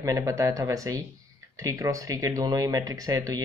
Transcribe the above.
मैंने बताया था वैसे ही 3 क्रॉस 3 के दोनों ही मैट्रिक्स है, तो ये।